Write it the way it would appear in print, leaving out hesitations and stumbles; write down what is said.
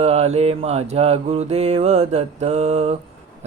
आले माझ्या गुरुदेव दत्त.